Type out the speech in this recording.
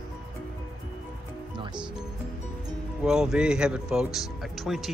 Nice. Well, there you have it, folks. A 20